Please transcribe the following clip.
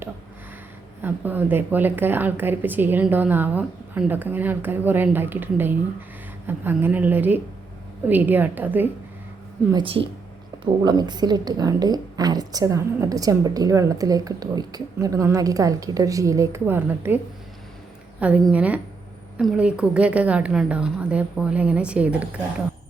അപ്പോൾ ഇതേപോലെയൊക്കെ ആൾക്കാരിപ്പോൾ ചെയ്യണുണ്ടോയെന്നാവാം. പണ്ടൊക്കെ ഇങ്ങനെ ആൾക്കാർ കുറേ ഉണ്ടാക്കിയിട്ടുണ്ടായിനി. അപ്പം അങ്ങനെയുള്ളൊരു വീഡിയോ ആട്ടോ അത്. ഉമ്മച്ചി പൂള മിക്സിയിലിട്ട് കണ്ട് അരച്ചതാണ്. എന്നിട്ട് ചെമ്പട്ടിയിൽ വെള്ളത്തിലേക്ക് ഇട്ട് ഒഴിക്കും. എന്നിട്ട് നന്നാക്കി കലക്കിയിട്ട് ഒരു ശീലേക്ക് വാർന്നിട്ട് അതിങ്ങനെ നമ്മൾ ഈ കുകയൊക്കെ കാട്ടണുണ്ടോ അതേപോലെ ഇങ്ങനെ ചെയ്തെടുക്കുക കേട്ടോ.